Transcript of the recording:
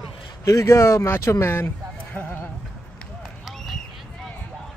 Here we go, Macho Man.